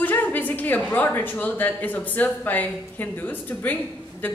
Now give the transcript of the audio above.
Puja is basically a broad ritual that is observed by Hindus to bring the